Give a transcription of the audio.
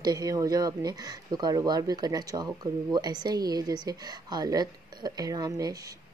हो जाओ, अपने जो कारोबार भी करना चाहो करो। वो ऐसा ही है जैसे हालत एहराम में।